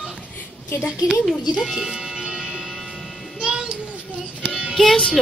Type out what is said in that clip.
কে ডাকে রে? মুরগি ডাকে? কে আসলো?